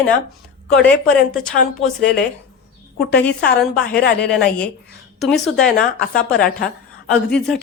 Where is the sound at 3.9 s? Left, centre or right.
Left.